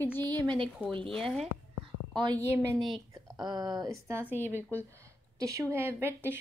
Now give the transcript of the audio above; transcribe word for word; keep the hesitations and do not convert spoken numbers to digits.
जी ये मैंने खोल लिया है और ये मैंने एक इस तरह से ये बिल्कुल टिश्यू है, वेट टिश्यू।